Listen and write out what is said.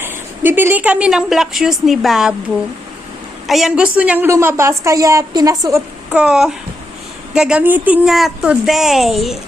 Bibili kami ng black shoes ni Babu. Ayan, gusto niyang lumabas kaya pinasuot ko. Gagamitin niya today.